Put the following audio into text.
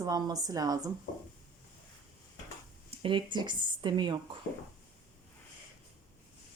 Sıvanması lazım. Elektrik sistemi yok.